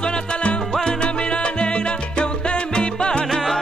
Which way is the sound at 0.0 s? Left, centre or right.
Left.